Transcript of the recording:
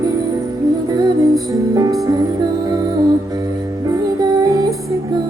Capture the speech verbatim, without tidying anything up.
흘러가는 숨 사이로 네가 있을.